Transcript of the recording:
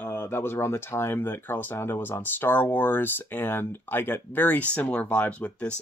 That was around the time that Carlos de Anda was on Star Wars, and I get very similar vibes with this